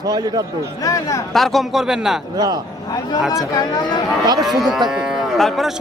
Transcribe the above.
6 litre দুধ। তার কম করবেন না? না। আচ্ছা, তারপর সুযোগ থাকবে। তারপরে।